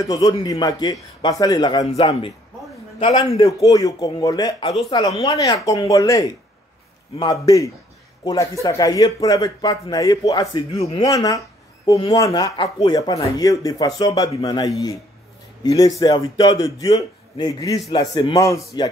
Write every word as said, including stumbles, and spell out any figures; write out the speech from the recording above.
Tozondima ke basalelaka Nzambe. Tala ndeko oyo congolais azosala mwana ya congolais mabe, kolakisaka ye private part na ye mpo aséduire mwana, mpo mwana akoya mpa na ye de façon babima na ye. Il est serviteur de Dieu na église La Semence ya.